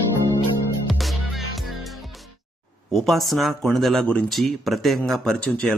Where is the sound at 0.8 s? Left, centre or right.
Centre.